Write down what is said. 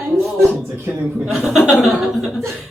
진짜 killing point.